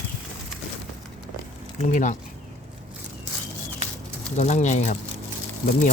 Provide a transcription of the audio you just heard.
มึงพี่น้อง กำลังใหญ่ครับ แบบนี้